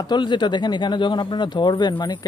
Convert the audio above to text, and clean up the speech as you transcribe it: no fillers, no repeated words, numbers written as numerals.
হাতল যেটা দেখেন, এখানে যখন আপনারা ধরবেন মানে।